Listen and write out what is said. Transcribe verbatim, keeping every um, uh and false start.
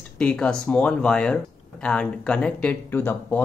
Take a small wire and connect it to the